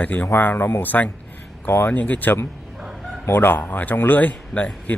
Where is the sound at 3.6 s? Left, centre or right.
Left.